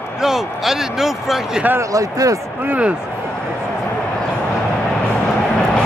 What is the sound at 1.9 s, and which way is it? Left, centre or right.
Speech, right.